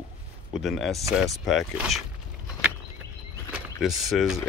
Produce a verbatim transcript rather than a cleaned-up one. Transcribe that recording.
with an S S package. This is